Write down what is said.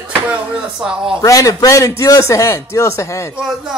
Well, that's like, oh. Brandon, deal us a hand. Deal us a hand. Well, no.